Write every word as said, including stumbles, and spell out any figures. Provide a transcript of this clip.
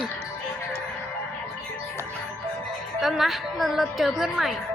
แป๊บนะเราเราเจอเพื่อนใหม่